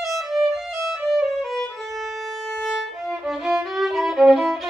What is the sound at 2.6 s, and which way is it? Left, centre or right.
Violin, centre.